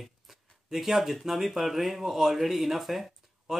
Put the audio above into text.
देखिए, आप जितना भी पढ़ रहे हैं वो ऑलरेडी इनफ है और।